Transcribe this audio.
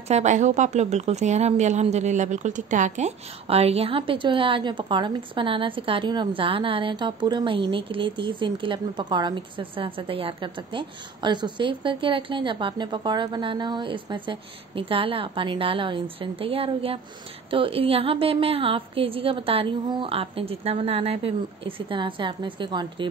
सब I hope आप लोग बिल्कुल सही हैं, हम भी अल्हम्दुलिल्लाह बिल्कुल ठीक ठाक हैं। और यहाँ पे जो है आज मैं पकौड़ा मिक्स बनाना सिखा रही हूँ। रमज़ान आ रहे हैं तो आप पूरे महीने के लिए 30 दिन के लिए अपने पकौड़ा मिक्स इस तरह से तैयार कर सकते हैं और इसको सेव करके रख लें। जब आपने पकौड़ा बनाना हो इसमें से निकाला, पानी डाला और इंस्टेंट तैयार हो गया। तो यहाँ पे मैं ½ kg का बता रही हूँ, आपने जितना बनाना है फिर इसी तरह से आपने इसके क्वान्टिटी।